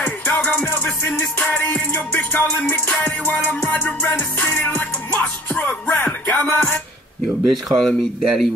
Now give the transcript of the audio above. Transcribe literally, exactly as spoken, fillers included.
Dog, I'm Elvis in this caddy, and your bitch calling me daddy while I'm riding around the city like a monster truck rally. Got my Your bitch calling me daddy.